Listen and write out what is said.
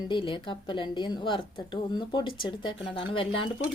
കപ്പലണ്ടി വറുത്തിട്ട് ഒന്ന് പൊടിച്ചെടുത്തേക്കണതാണ്. വല്ലാണ്ട്.